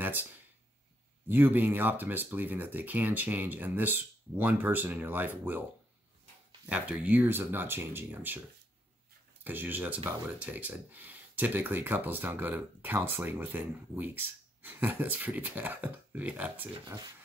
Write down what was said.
That's you being the optimist, believing that they can change, and this one person in your life will, after years of not changing, I'm sure. Because usually that's about what it takes. Typically, couples don't go to counseling within weeks. That's pretty bad if you have to. Huh?